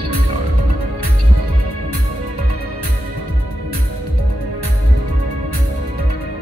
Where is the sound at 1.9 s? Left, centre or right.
Right.